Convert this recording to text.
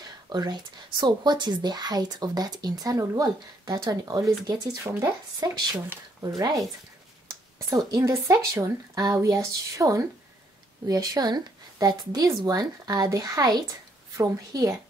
Alright, so what is the height of that internal wall? That one you always get it from the section. Alright, so in the section, we are shown that this one, the height from here.